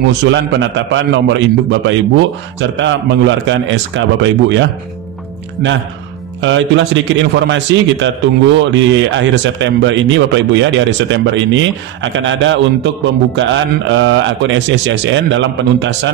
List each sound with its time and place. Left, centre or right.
0.2 s speech: right
6.4 s speech: right